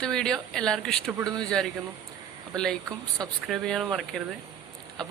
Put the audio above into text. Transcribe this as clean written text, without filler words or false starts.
Video എല്ലാവർക്കും ഇഷ്ടപ്പെടുമെന്ന് വിചാരിക്കുന്നു. അപ്പോൾ ലൈക്കും സബ്സ്ക്രൈബ് ചെയ്യാനും മറക്കരുത്. അപ്പോൾ.